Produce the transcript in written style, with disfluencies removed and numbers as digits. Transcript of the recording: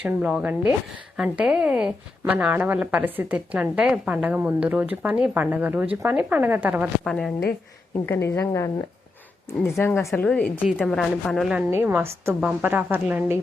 Blog అండి. అంటే మన ఆడవాళ్ళ పరిస్థితి ఎట్లంటే పండగ ముందు రోజు పని, పండగ రోజు పని, పండగ తర్వాత పని అండి. ఇంకా నిజంగా నిజంగా అసలు జీతం రాని పనులన్నీ మస్తు బంపర్ ఆఫర్లు అండి.